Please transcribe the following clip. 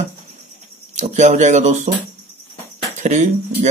तो क्या हो जाएगा दोस्तों, 3।